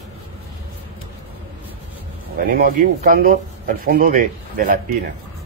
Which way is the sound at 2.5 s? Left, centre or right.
Right.